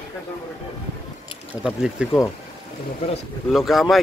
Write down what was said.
Καταπληκτικό. Λοκαμάκι.